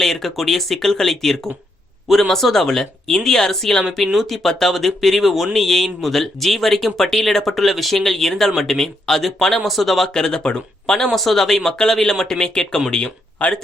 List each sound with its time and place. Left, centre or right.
0.0 s speech: centre
10.2 s speech: centre
11.1 s speech: centre; by 13.5 s left